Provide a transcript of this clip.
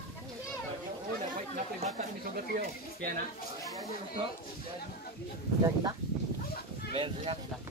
Oh, napay bata ni sugat siya. Kaya na. Kita.